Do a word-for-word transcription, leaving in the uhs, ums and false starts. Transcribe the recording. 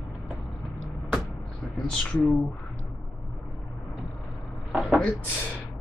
Second screw. All right.